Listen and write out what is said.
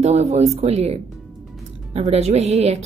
Então, eu vou escolher, na verdade, eu errei aqui.